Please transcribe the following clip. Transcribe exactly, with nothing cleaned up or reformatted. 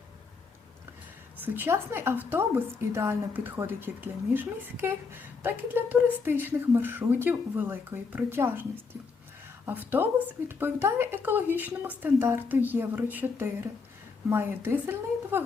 Сучасний автобус ідеально підходить як для міжміських, так і для туристичних маршрутів великої протяжності. Автобус відповідає екологічному стандарту Євро чотири, має дизельний двигун.